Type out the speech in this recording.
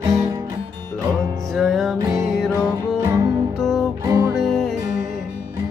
লজ্জায় আমি রব অন্তঃপুরে।